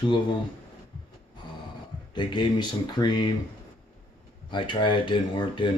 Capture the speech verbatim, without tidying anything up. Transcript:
Two of them. Uh, they gave me some cream. I tried it, didn't work, didn't.